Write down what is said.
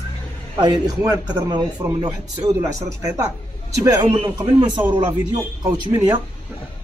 هاي الاخوان قدرنا نوفروا منه واحد 9 ولا 10 القطع، تباعوا منهم قبل ما نصوروا la vidéo، بقاو 8.